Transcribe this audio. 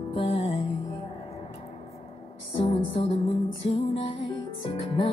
Goodbye. Someone stole the moon tonight, took my